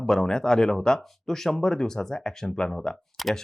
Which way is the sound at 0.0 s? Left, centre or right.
Centre.